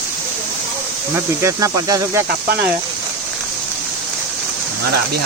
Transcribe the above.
અમે પીટેસના 50 રૂપિયા કાપવાના છે. મારા બી.